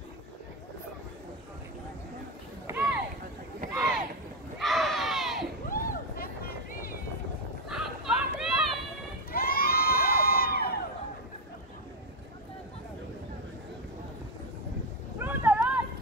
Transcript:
Through the right.